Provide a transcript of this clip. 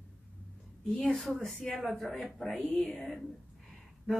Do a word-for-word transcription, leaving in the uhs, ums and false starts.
Y eso decía la otra vez por ahí, eh, no.